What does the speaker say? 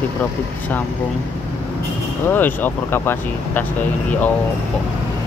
Fiber optik disambung. Oh, wis over kapasitas kayak gini opo.